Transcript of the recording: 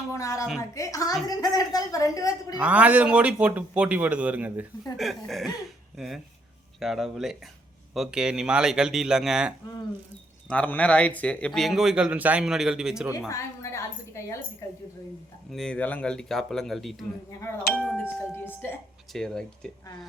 வாங்கணும் ஆராதனாக்கு. ஆதிரன் எடுத்தாலும் இப்ப ரெண்டு பேர்த்துக்கு கூட. ஆயிரம் கோடி போட்டு போட்டி போடுது வருங்க அது. கடவுளே. ஓகே, நீ மாலை கழட்டிடலாங்க. அரை மணி நேரம் ஆயிடுச்சு. எப்படி எங்கே போய் கழட்டணும்? சாமி முன்னாடி கழட்டி வச்சிருவோமா? சாமி முன்னாடி ஆள்குட்டி கையால இப்படி கழட்டி விட்டுற வேண்டியதுதான். இந்த இதெல்லாம் கழட்டி காப்பெல்லாம் கழட்டிட்டுங்க. என்னோட அவங்க வந்துருச்சு, கழட்டி வச்சுட்டு. சரி, ரைட்டு.